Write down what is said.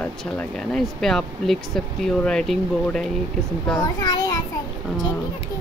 अच्छा लगा है ना, इस पे आप लिख सकती हो, राइटिंग बोर्ड है ये किस्म का। बहुत सारे ऐसे। हाँ।